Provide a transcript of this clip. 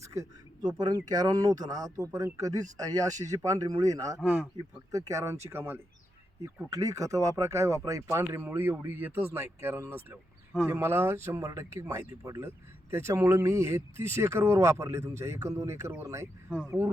जोपर्यंत कॅरॉन नव्हतं ना तोपर्यंत कधीच ही अशी जी पांढरी मुळी आहे ना, ही फक्त कॅरॉनची कमाल आहे. ही कुठलीही खतं वापरा, काय वापरा, ही पांढरी मुळी एवढी येतच नाही कॅरॉन नसल्यावर. हे मला 100% माहिती पडलं. त्याच्यामुळं मी हे 30 एकरवर वापरले, तुमच्या 1 2 एकरवर नाही. पूर्ण.